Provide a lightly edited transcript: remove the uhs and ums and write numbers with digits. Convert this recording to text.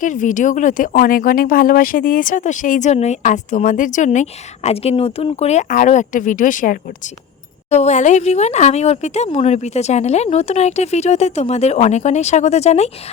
ভিডিওগুলোতে অনেক অনেক ভালোবাসা দিয়েছো, তো সেই জন্যই আজ তোমাদের জন্যই আজকে নতুন করে আরও একটা ভিডিও শেয়ার করছি। তো হ্যালো এভরিওয়ান, আমি অর্পিতা, মনোর্পিতা চ্যানেলের নতুন আরেকটা ভিডিওতে তোমাদের অনেক অনেক স্বাগত জানাই।